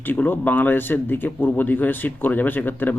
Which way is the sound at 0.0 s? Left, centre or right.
Left.